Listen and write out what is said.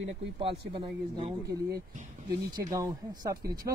ना कोई पॉलिसी बनाएंगे इस गाँव के लिए, जो नीचे गांव है सब के लिए।